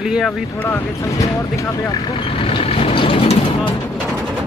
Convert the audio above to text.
चलिए अभी थोड़ा आगे चलते हैं और दिखाते हैं आपको।